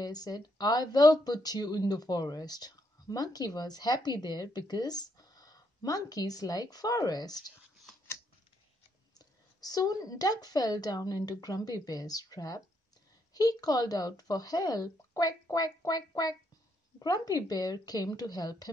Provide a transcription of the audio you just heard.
Bear said, "I will put you in the forest." Monkey was happy there because monkeys like forest. Soon Duck fell down into Grumpy Bear's trap. He called out for help. Quack, quack, quack, quack. Grumpy Bear came to help him.